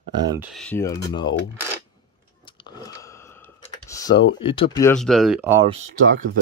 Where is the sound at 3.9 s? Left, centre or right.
Centre.